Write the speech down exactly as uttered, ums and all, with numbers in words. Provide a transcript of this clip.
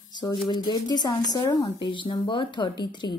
So you will get this answer on page number thirty-three.